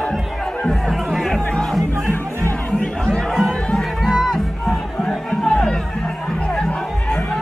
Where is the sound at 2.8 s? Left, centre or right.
Centre.